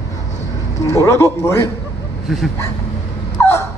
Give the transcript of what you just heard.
뭐라고? 뭐야?